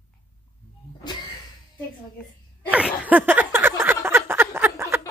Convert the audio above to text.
Tinks vergis.